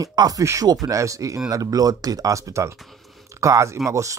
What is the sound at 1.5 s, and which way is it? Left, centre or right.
Speech, right.